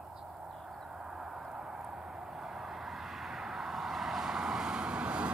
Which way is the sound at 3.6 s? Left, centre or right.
Centre.